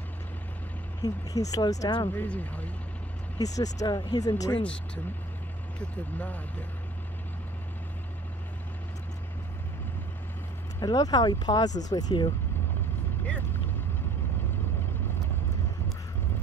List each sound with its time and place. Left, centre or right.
1.0 s speech: left
2.1 s speech: centre
3.3 s speech: left
5.8 s speech: centre
10.8 s speech: left